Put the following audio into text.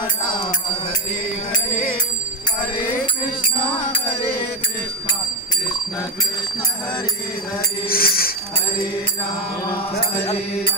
Rama Hare Hare, Hare Krishna Hare Krishna Krishna Krishna Hare Hare, Hare Rama Hare.